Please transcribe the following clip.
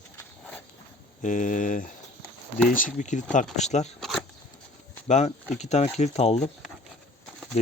Değişik bir kilit takmışlar. Ben iki tane kilit aldım.